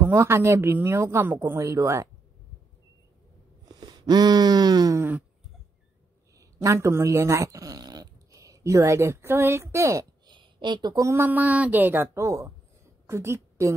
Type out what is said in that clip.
この羽微妙かも、この色合い。なんとも言えない色合いです。そして、このままでだと、区切って。